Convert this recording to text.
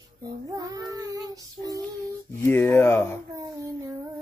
He washed me. Yeah.